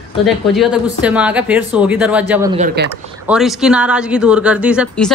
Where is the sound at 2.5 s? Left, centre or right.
Right.